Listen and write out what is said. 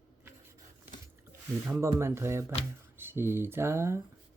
여기도 한 번만 더 해봐요. 시작.